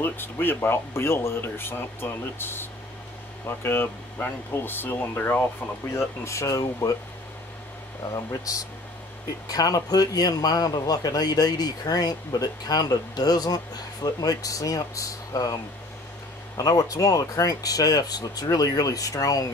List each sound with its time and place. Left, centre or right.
0.0 s speech: left
5.9 s speech: left
8.1 s a man's voice: left